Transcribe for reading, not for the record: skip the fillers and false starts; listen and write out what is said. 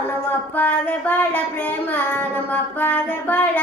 ನಮ್ಮಪ್ಪಗೆ ಬಾಳ ಪ್ರೇಮ, ನಮ್ಮಪ್ಪಗೆ ಬಾಳ.